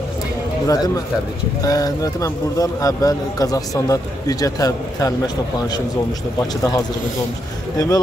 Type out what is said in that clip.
Nurəddin təbrik edirəm. Nurəddin, mən buradan əvvəl Qazaxıstanda birgə təlim məşq toplanışınız olmuşdu, Bakıda hazırlığınız olmuşdu. Demək